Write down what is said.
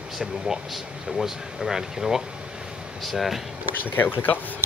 7 watts, so it was around a kilowatt. Let's watch the kettle click off.